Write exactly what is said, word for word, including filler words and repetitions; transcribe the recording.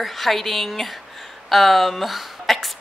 Hiding um,